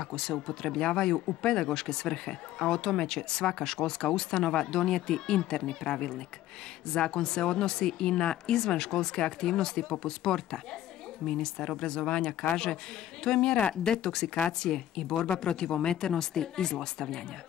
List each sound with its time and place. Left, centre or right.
0.0 s speech: centre